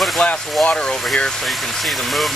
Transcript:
Put a glass of water over here so you can see the movement.